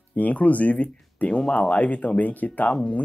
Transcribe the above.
E inclusive tem uma live também que tá muito